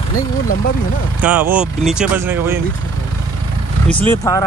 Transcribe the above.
नहीं, वो लंबा भी है ना। हाँ, वो नीचे बजने का वही, इसलिए थार।